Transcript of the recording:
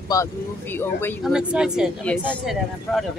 About the movie or where you I'm excited. I'm excited and I'm proud of